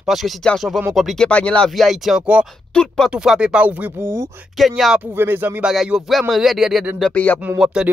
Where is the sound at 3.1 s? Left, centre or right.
Centre; by 4.2 s right.